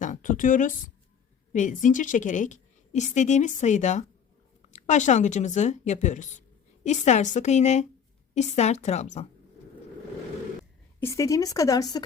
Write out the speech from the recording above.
Tutuyoruz ve zincir çekerek istediğimiz sayıda başlangıcımızı yapıyoruz. İster sık iğne, ister trabzan. İstediğimiz kadar sık.